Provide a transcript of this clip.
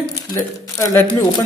Let me open.